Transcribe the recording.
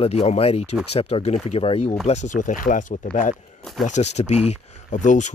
The Almighty to accept our good and forgive our evil. Bless us with ikhlas, with thabat. Bless us to be of those